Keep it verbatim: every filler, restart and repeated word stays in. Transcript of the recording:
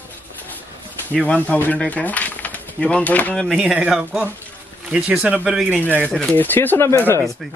ये one thousand का है, ये वन थाउजेंड का नहीं आएगा आपको, ये छह सौ नब्बे रुपए की रेंज में आएगा सिर्फ, ओके, छः सौ नब्बे सर। अठारह पीस पे।